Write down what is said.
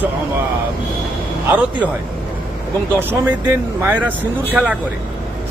আরতি হয় এবং দশমীর দিন মায়েরা সিঁদুর খেলা করে।